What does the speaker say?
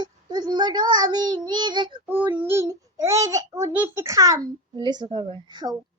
আমি উনি খাম। লিচু খাবে?